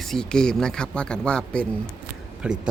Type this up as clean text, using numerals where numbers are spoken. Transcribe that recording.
ซีเกมนะครับว่ากันว่าเป็น ผลิต